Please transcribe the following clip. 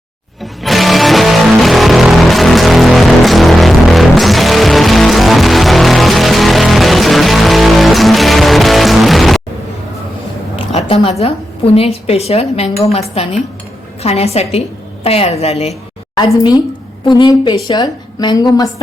आता माझं Pune special mango मस्तानी खाण्यासाठी तयार झाले. आज मी पुणे स्पेशल मँगो मस्तानी.